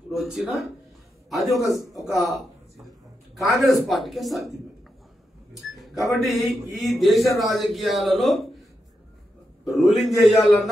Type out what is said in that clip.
వచ్చినా అది ఒక కాంగ్రెస్ పార్టీకే సాధ్యం. కాబట్టి ఈ దేశ రాజకీయాలలో రూలింగ్ చేయాలన్నా.